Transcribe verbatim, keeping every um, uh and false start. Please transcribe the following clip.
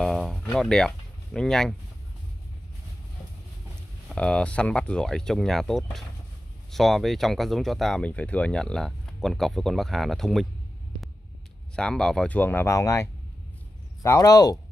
Nó đẹp, nó nhanh, uh, săn bắt giỏi, trông nhà tốt. So với trong các giống chó ta mình phải thừa nhận là con cọc với con Bắc Hà là thông minh. Sám bảo vào chuồng là vào ngay. Sáo đâu?